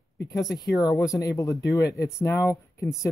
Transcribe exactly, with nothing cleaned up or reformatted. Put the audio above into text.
Because of here, I wasn't able to do it. It's now considered.